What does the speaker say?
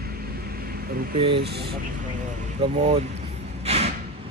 Rupesh, Pramod.